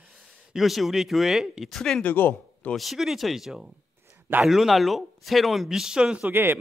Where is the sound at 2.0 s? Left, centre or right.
Left.